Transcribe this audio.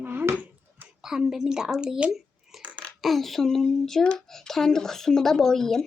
Hemen pembemi de alayım. En sonuncu kendi kusumu da boyayayım.